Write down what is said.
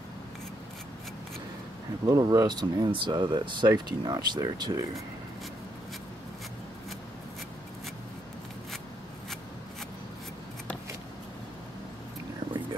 Have a little rust on the inside of that safety notch there too. There we go.